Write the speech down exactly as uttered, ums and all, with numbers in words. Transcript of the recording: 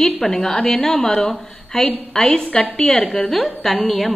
Heat பண்ணுங்க, அது என்ன மாறும்? ஹை ஐஸ் கட்டியாக இருக்கிறது தண்ணியாக.